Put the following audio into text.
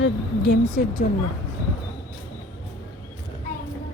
গেমসের জন্য।